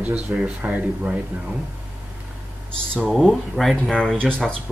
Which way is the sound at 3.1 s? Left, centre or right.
Centre.